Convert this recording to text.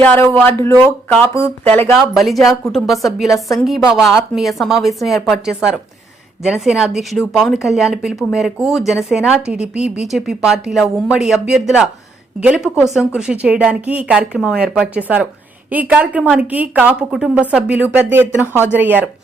6వ వార్డులో కాపు, తెలగ, బలిజ కుటుంబ సభ్యుల సంఘీభావ ఆత్మీయ సమావేశం ఏర్పాటు చేశారు. జనసేన అధ్యక్షుడు పవన్ కళ్యాణ్ పిలుపు మేరకు జనసేన, టీడీపీ, బీజేపీ పార్టీల ఉమ్మడి అభ్యర్థుల గెలుపు కోసం కృషి చేయడానికి ఈ కార్యక్రమం ఏర్పాటు చేశారు. ఈ కార్యక్రమానికి కాపు కుటుంబ సభ్యులు పెద్ద ఎత్తున హాజరయ్యారు.